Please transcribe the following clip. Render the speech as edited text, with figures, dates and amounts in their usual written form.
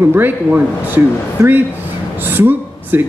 And break. 1, 2, 3. Swoop. Say